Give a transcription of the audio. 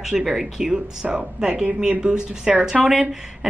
Actually very cute, so that gave me a boost of serotonin. And